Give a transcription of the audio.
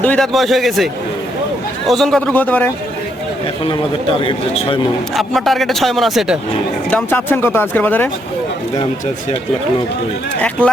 দুই দাঁত বয়স হয়ে গেছে। ওজন কতটুকু হতে পারে? এখন আমাদের টার্গেট যে 6 মণ। আপনার টার্গেটে 6 মণ আছে এটা। দাম চাচ্ছেন কত আজকের বাজারে? দাম চাচ্ছি 1,90,000। 1 লাখ।